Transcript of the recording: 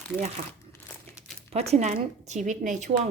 เนี่ยค่ะ เพราะฉะนั้นชีวิตในช่วง